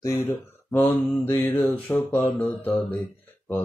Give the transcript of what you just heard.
মন্দির সোপান তলে।